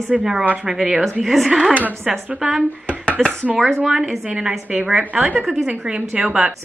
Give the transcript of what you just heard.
I've never watched my videos because I'm obsessed with them. The s'mores one is Zane and I's favorite. I like the cookies and cream too, but